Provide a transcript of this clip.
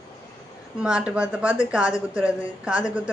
மாட்டு முகத்தை பார்த்து காது குத்துறது, காது.